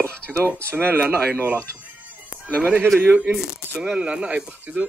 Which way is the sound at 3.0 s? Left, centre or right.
Right.